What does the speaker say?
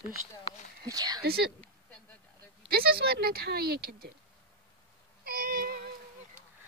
This is what Natalia can do.